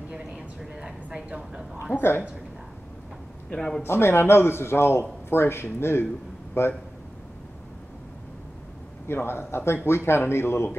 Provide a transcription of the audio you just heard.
Give an answer to that because I don't know the honest answer to that. And I would I mean, I know this is all fresh and new, but, you know, I think we kind of need a little